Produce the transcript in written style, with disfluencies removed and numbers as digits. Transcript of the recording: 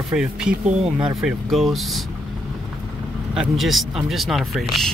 Afraid of people. I'm not afraid of ghosts. I'm just not afraid of shit.